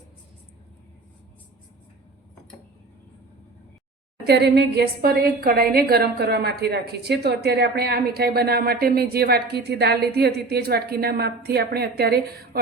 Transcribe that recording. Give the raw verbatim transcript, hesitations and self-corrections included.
અત્યારે મેં ગેસ પર એક કડાઈને ગરમ કરવા માટે રાખી છે. તો અત્યારે આપણે આ મીઠાઈ બનાવવા માટે મેં જે વાટકીથી દાળ લીધી હતી તે જ વાટકીના માપથી આપણે અત્યારે